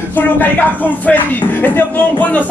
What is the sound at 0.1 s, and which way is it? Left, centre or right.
A man's voice, left.